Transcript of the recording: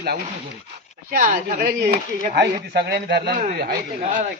लावूच नको रे. अशा सगळ्यांनी हाय किती सगळ्यांनी धरला ना ते हाय किती.